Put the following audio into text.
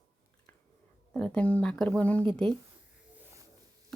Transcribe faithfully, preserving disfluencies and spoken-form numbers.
तर आता मी भाकर बनवून घेते.